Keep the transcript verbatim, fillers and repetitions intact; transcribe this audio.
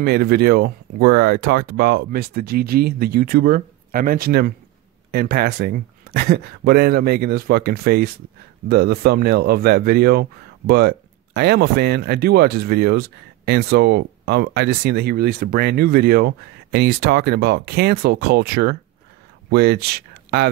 Made a video where I talked about Mister G G, the YouTuber. I mentioned him in passing, but I ended up making this fucking face the, the thumbnail of that video. But I am a fan. I do watch his videos, and so um, I just seen that he released a brand new video, and he's talking about cancel culture, which I've